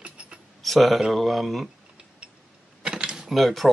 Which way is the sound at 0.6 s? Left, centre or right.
Centre.